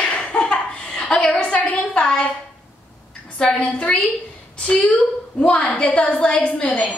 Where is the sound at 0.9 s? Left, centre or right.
Centre.